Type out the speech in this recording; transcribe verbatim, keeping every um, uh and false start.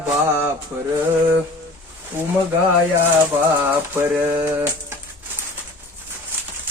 बापर उमगाया बापर.